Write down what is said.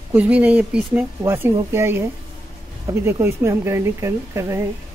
कुछ भी नहीं है पीस में, वॉशिंग होके आई है। अभी देखो इसमें हम ग्राइंडिंग कर रहे हैं।